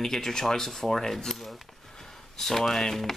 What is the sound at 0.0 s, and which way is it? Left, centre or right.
Speech, centre.